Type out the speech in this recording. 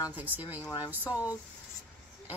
On Thanksgiving when I was told.